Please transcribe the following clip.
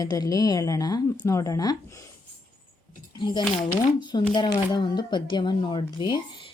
ಹೇಳೋಣ, ನೋಡೋಣ. ಈಗ ನಾವು ಸುಂದರವಾದ ಒಂದು ಪದ್ಯವನ್ನು ನೋಡಿದ್ವಿ.